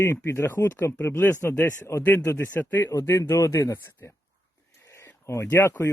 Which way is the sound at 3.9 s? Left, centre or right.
Left.